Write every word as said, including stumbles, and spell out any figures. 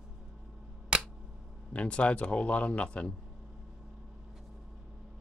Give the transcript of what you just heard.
Inside's a whole lot of nothing.